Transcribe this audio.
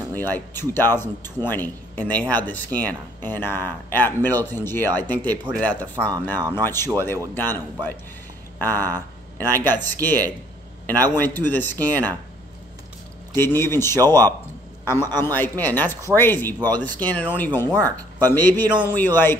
Like 2020, and they had the scanner, and at Middleton Jail. I think they put it at the farm now. I'm not sure they were gonna, but and I got scared, and I went through the scanner. Didn't even show up. I'm like, man, that's crazy, bro. The scanner don't even work. But maybe it only like